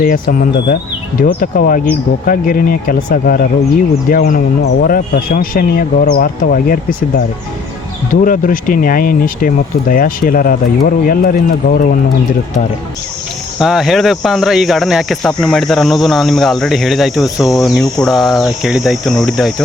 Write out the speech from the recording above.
ಸಂಬಂಧದ ದ್ಯೋತಕವಾಗಿ ಗೋಕಾಕ್ ಗಿರಣಿಯ ಕೆಲಸಗಾರರು ಈ ಉದ್ಯಾನವನವನ್ನು ಅವರ ಪ್ರಶಂಸನೀಯ ಗೌರವಾರ್ಥವಾಗಿ ಅರ್ಪಿಸಿದ್ದಾರೆ. ದೂರದೃಷ್ಟಿ, ನ್ಯಾಯನಿಷ್ಠೆ ಮತ್ತು ದಯಾಶೀಲರಾದ ಇವರು ಎಲ್ಲರಿಂದ ಗೌರವವನ್ನು ಹೊಂದಿರುತ್ತಾರೆ. ಹೇಳಬೇಕಪ್ಪ ಅಂದ್ರೆ ಈ ಗಾರ್ಡನ್ ಯಾಕೆ ಸ್ಥಾಪನೆ ಮಾಡಿದ್ದಾರೆ ಅನ್ನೋದು ನಾನು ನಿಮ್ಗೆ ಆಲ್ರೆಡಿ ಹೇಳಿದಾಯಿತು. ಸೊ ನೀವು ಕೂಡ ಕೇಳಿದ್ದಾಯಿತು, ನೋಡಿದ್ದಾಯಿತು.